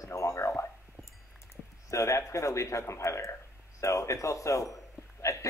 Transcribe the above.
No longer alive. So that's going to lead to a compiler error. So it's also, I think.